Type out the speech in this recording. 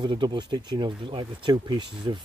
The double stitching of like the two pieces of